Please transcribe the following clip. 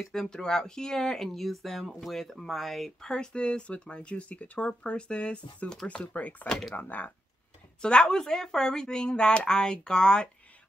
Stick them throughout here and use them with my purses, with my Juicy Couture purses. Super, super excited on that. So that was it for everything that I got.